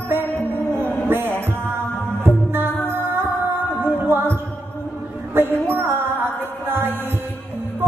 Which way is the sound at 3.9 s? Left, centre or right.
Right.